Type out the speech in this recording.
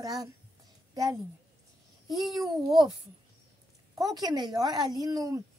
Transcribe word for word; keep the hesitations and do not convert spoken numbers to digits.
Pra galinha. E o ovo, qual que é melhor ali no...